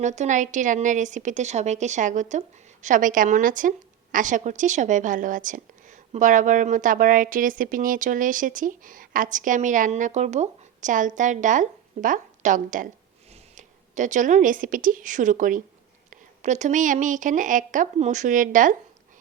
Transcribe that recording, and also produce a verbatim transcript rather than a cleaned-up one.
নতুন আরেকটি রান্নার রেসিপিতে সবাইকে স্বাগত। সবাই কেমন আছেন? আশা করছি সবাই ভালো আছেন। বরাবরের মতো আবার আরেকটি রেসিপি নিয়ে চলে এসেছি। আজকে আমি রান্না করব চালতার ডাল বা টক ডাল। তো চলুন রেসিপিটি শুরু করি। প্রথমেই আমি এখানে এক কাপ মুসুরের ডাল।